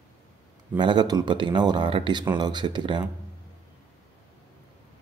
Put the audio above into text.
மிளகாத்தூள் பார்த்திங்கன்னா ஒரு அரை டீஸ்பூன் அளவுக்கு சேர்த்துக்கிறேன்.